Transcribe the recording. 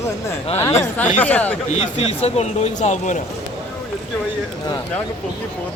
ഈ സീസൺ കൊണ്ടുപോയി സാബുമോനാ. എനിക്ക് വയ്യ, ഞാൻ പൊങ്ങി.